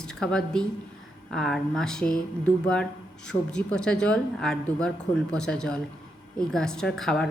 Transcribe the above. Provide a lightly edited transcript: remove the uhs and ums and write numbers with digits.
খাবার দিই, আর মাসে দুবার সবজি পচা জল আর দুবার খোল পচা জল এই গাছটার খাবার।